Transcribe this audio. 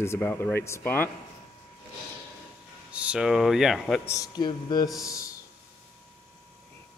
Is about the right spot. So yeah, let's give this.